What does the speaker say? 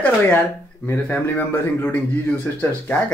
करो यार, मेरे family members including जीजू, सिस्टर्स, क्या।